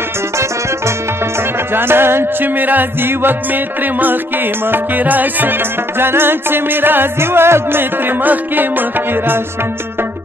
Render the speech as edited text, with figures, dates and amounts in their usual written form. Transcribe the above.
جانان چې مې راځي وږمې ترې مخکې مخکې راشي، جانان چې مې راځي وږمې ترې مخکې مخکې راشي.